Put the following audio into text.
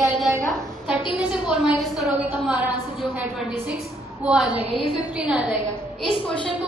आ जाएगा। 30 में से 4 माइनस करोगे तो हमारा आंसर जो है 26 वो आ जाएगा, ये 15 आ जाएगा। इस क्वेश्चन को।